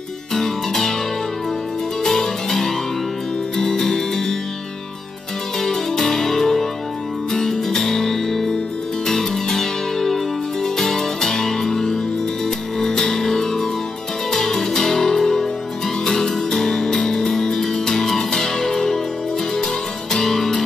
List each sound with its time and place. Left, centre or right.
0.3 s music: centre
2.0 s music: centre
5.6 s music: centre